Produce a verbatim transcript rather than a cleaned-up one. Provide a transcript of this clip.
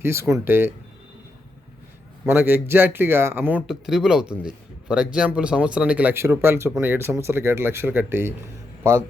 తీసుకుంటే మనకు ఎగ్జాక్ట్లీగా amount triple అవుతుంది. ఫర్ ఎగ్జాంపుల్, సంవత్సరానికి లక్ష రూపాయల చొప్పున ఏడు సంవత్సరాలకి ఏడు లక్షలు కట్టి ప.